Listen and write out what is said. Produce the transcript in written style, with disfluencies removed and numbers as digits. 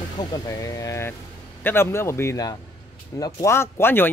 Không cần phải test âm nữa, bởi vì là nó quá quá nhiều.